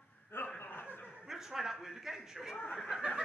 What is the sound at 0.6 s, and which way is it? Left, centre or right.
Chuckle, left.